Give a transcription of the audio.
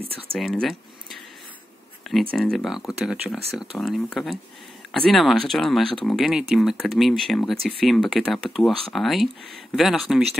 צריך לציין את זה. אני אציין את זה בכותרת של הסרטון, אני מקווה. אז הנה המערכת שלנו, מערכת הומוגנית עם מקדמים שהם רציפים בקטע הפתוח I, ואנחנו משתמשים.